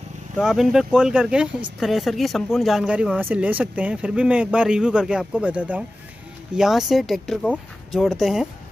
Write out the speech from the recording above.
तो आप इन पर कॉल करके इस थ्रेसर की संपूर्ण जानकारी वहाँ से ले सकते हैं। फिर भी मैं एक बार रिव्यू करके आपको बताता हूँ। यहाँ से ट्रैक्टर को जोड़ते हैं।